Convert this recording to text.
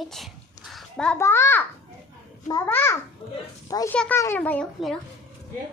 बाबा, बाबा, पैसा कहाँ हाल्नुभयो मेरो?